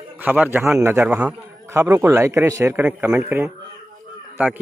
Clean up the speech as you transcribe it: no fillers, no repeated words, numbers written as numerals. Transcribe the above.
खबर जहां नज़र वहां। खबरों को लाइक करें, शेयर करें, कमेंट करें ताकि।